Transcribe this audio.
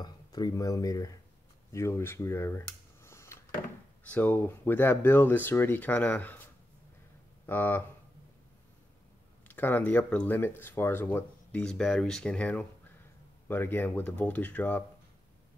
3 millimeter jewelry screwdriver. So with that build, it's already kind of on the upper limit as far as what these batteries can handle. But again, with the voltage drop,